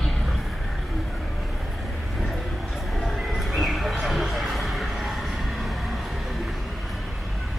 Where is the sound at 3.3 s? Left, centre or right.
Centre.